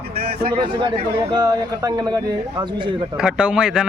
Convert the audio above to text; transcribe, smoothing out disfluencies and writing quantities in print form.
सुंदर अशी गाडी पण एका एका टांग्यानं गाडी आज विजयी गटाला. खटाव मैदान.